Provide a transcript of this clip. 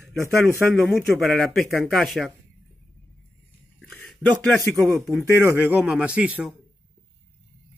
Lo están usando mucho para la pesca en kayak. Dos clásicos punteros de goma macizo.